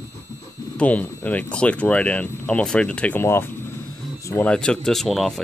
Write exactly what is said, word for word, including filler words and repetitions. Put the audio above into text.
Boom, and they clicked right in. I'm afraid to take them off. So when I took this one off, I